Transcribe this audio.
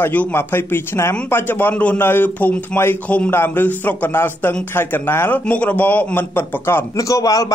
អាយុ22ឆ្នាំ បច្ចុប្បន្នរស់នៅភូមិថ្មី ឃុំដើមរឹស ស្រុកកណ្ដាលស្ទឹង ខេត្តកណ្ដាល មុខរបរមិនពិតប្រាកដ។ នគរបាល។